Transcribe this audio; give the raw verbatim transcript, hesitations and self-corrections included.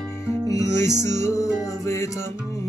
Người xưa về thăm.